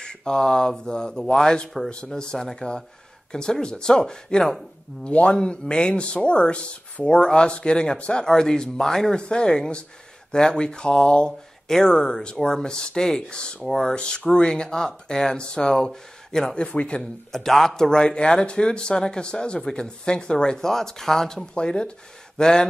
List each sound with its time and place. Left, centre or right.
0.0 s speech: centre
5.0 s speech: left
17.3 s speech: centre
21.5 s speech: centre